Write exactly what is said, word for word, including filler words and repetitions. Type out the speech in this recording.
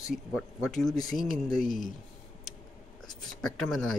See what, what you will be seeing in the spectrum analyzer.